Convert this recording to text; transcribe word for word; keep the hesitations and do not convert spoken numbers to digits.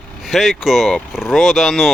Хейко продано.